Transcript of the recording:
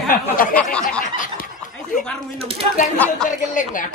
Ai, si lugar mo inong. Ndang dia tergeleng na.